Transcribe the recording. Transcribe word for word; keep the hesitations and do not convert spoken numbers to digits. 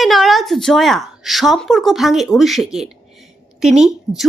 নারাজ জয়া, সম্পর্ক ভাঙে অভিষেকের। তিনি।